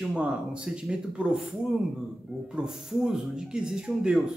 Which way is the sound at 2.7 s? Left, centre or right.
Centre.